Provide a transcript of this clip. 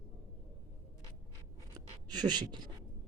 Şu şekilde.